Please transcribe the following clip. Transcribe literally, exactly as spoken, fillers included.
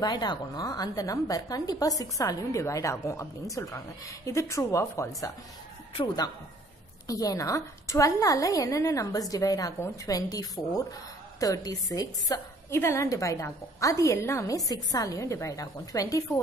Divide ஆகும்னா அந்த number கண்டிப்பாக சிக்ஸாலையும் டிவைட் ஆகும் அப்படின்னு சொல்கிறாங்க. இது ட்ரூவா ஃபால்ஸா? ட்ரூ தான். ஏன்னா டுவெல்லால என்னென்ன நம்பர்ஸ் டிவைட் ஆகும்? Twenty four, thirty six இதெல்லாம் டிவைட் ஆகும். அது எல்லாமே சிக்ஸாலையும் டிவைட் ஆகும். Twenty four.